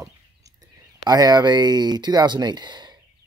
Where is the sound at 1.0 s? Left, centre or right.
Right.